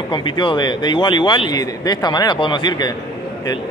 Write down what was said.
Compitió de igual a igual y de esta manera podemos decir que